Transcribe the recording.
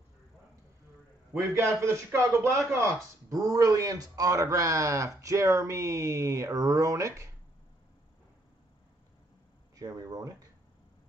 We've got for the Chicago Blackhawks, brilliant autograph, Jeremy Roenick. Jeremy Roenick.